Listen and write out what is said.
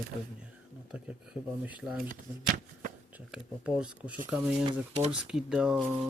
Pewnie. No tak jak chyba myślałem, że to będzie. Czekaj, po polsku. Szukamy język polski do.